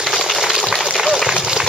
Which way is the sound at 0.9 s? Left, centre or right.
Centre.